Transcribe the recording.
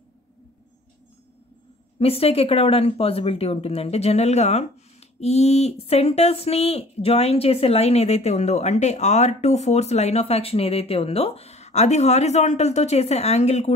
Mistake ఎక్కడ అవడానికి possibility ఉంటుందంటే, జనరల్గా ఈ సెంటర్స్ని జాయిన్ చేసే లైన్ ఏదైతే ఉందో, అంటే R to force line of action ఏదైతే ఉందో అది హారిజాంటల్తో చేసే యాంగిల్ కూడా.